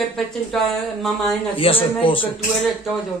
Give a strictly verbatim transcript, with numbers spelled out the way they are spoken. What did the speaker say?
Represento a mamá Ena, Y a su esposo. Tú eres todo.